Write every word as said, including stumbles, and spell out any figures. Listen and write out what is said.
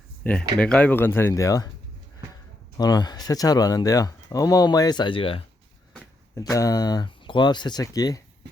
예, 맥가이버 건설인데요. 오늘 세차로 왔는데요. 어마어마한 사이즈가요. 일단 고압 세척기.